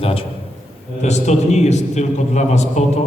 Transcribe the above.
Dacie. Te 100 dni jest tylko dla was po to,